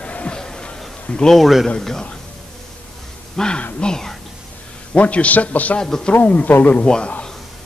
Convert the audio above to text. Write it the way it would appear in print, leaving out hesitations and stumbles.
Glory to God. My Lord. Won't you sit beside the throne for a little while?